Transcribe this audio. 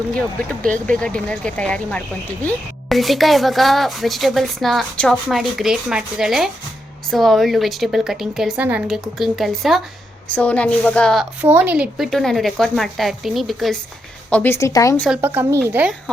ರೂಮ್ಗೆ ಹೋಗ್ಬಿಟ್ಟು ಬೇಗ ಬೇಗ ಡಿನ್ನರ್ಗೆ ತಯಾರಿ ಮಾಡ್ಕೊತೀವಿ. ರಿತಿಕಾ ಇವಾಗ ವೆಜಿಟೇಬಲ್ಸ್ನ ಚಾಪ್ ಮಾಡಿ ಗ್ರೇಟ್ ಮಾಡ್ತಿದ್ದಾಳೆ. ಸೊ ಅವಳು ವೆಜಿಟೇಬಲ್ ಕಟಿಂಗ್ ಕೆಲಸ, ನನಗೆ ಕುಕ್ಕಿಂಗ್ ಕೆಲಸ. ಸೊ ನಾನು ಇವಾಗ ಫೋನಲ್ಲಿ ಇಟ್ಬಿಟ್ಟು ನಾನು ರೆಕಾರ್ಡ್ ಮಾಡ್ತಾ ಇರ್ತೀನಿ, because obviously time ಸ್ವಲ್ಪ ಕಮ್ಮಿ ಇದೆ.